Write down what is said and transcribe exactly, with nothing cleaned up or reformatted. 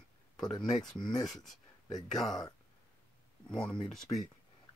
for the next message that God wanted me to speak.